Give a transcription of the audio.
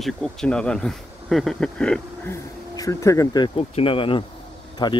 꼭 지나가는 출퇴근 때 꼭 지나가는 다리.